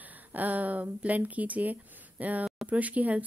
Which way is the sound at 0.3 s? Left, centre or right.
Right.